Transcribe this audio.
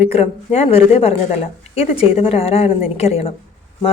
വിക്രം, ഞാൻ വെറുതെ പറഞ്ഞതല്ല. ഇത് ചെയ്തവരാരാണെന്ന് എനിക്കറിയണം.